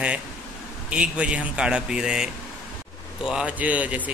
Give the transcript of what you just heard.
है। 1 बजे हम काढ़ा पी रहे हैं। तो आज जैसे।